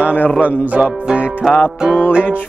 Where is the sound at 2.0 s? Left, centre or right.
Right.